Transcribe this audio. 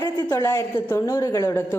1990களோட.